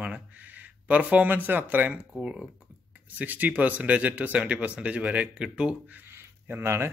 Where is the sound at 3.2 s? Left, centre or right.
Right.